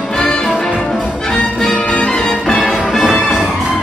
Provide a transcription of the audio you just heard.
(no speech)